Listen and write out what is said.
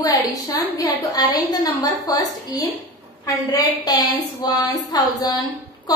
Addition, we have to arrange the number first in 100, tens, ones, thousand.